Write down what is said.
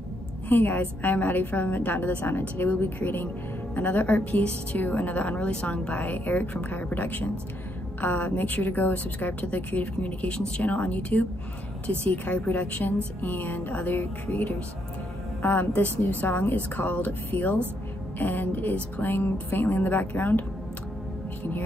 Hey guys, I'm Maddie from Down to the Sound, and today we'll be creating another art piece to another unreleased song by Eric from Kyra Productions. Make sure to go subscribe to the Creative Communications channel on YouTube to see Kyra Productions and other creators. This new song is called Feels and is playing faintly in the background. If you can hear.